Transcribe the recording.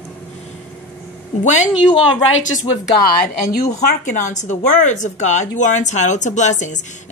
When you are righteous with God and you hearken unto the words of God, you are entitled to blessings.